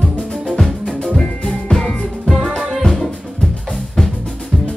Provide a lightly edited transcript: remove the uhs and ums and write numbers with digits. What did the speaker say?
We can go to party.